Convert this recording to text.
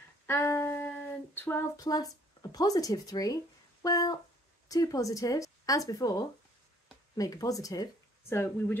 And 12 plus a positive 3, well, two positives, as before, make a positive. So we would